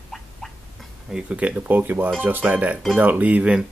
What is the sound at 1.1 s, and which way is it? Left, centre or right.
Speech, right.